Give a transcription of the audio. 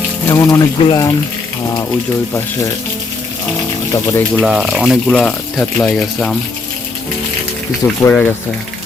এমন অনেকগুলো আম ওই যে ওই পাশে, তারপরে এগুলা অনেকগুলা থেতলায় গেছে আম, কিছু পড়ে গেছে।